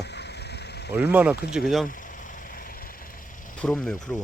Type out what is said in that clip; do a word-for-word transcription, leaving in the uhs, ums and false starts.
얼마나 큰지 그냥 부럽네요, 부러워.